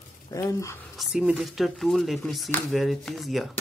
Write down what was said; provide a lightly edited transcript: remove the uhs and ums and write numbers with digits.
And SIM ejector tool, let me see where it is. Yeah,